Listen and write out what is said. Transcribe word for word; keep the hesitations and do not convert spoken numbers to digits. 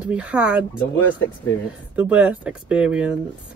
We had the worst experience. The worst experience.